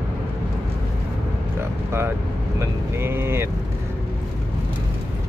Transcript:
Berapa menit?